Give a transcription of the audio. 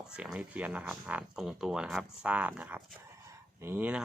เสียงไม่เพี้ยนนะครับอ่านตรงตัวนะครับทราบนะครับ นี้นะ